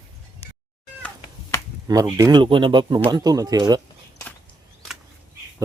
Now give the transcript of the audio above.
મારું ઢીંગલું કોઈના બાપનું માનતું નથી હવે.